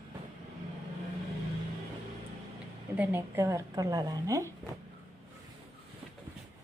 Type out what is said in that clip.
ഇത് നെക്ക് വർക്കുള്ളതാണ്.